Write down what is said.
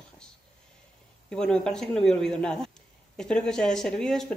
Hojas. Y bueno, me parece que no me olvido nada. Espero que os haya servido. Espero.